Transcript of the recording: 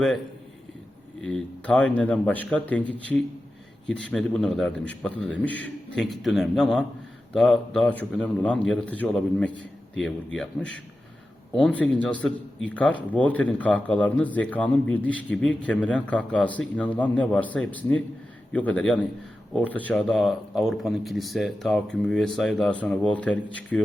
Ve Taine'den başka tenkitçi yetişmedi buna kadar demiş. Batı'da demiş. Tenkit de önemli ama daha çok önemli olan yaratıcı olabilmek diye vurgu yapmış. 18. Asır yıkar Voltaire'in kahkahalarını, zekanın bir diş gibi kemiren kahkahası inanılan ne varsa hepsini yok eder. Yani Orta Çağ'da Avrupa'nın kilise tahakkümü vesaire, daha sonra Voltaire çıkıyor.